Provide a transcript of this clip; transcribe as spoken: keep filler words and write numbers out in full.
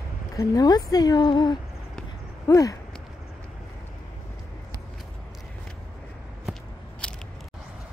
건너왔어요. 우와.